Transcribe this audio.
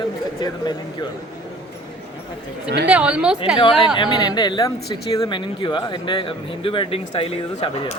Stitch ചെയ്തത് മെനിൻ Q ആണ്. സിബിന്റെ almost I mean, എന്റെ എല്ലാം സ്റ്റിച്ച് ചെയ്തത് മെനിൻ ക്യൂ ആ. എന്റെ ഹിന്ദു വെഡിങ് സ്റ്റൈൽ ചെയ്തത് ശബരിയാണ്.